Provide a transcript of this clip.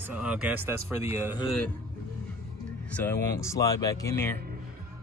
So I guess that's for the hood, so it won't slide back in there.